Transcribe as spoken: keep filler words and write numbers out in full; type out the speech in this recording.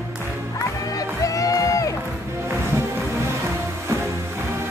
Allez les filles!